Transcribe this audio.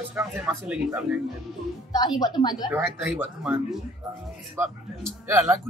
Sekarang saya masih lagi tak menyanyi lagu tu. Terakhir buat teman tu eh? Terakhir buat teman tu. Sebab ya lagu.